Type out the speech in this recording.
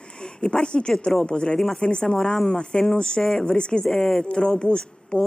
Υπάρχει και τρόπος, δηλαδή μαθαίνεις τα μωρά, μαθαίνουν σε, βρίσκεις τρόπους.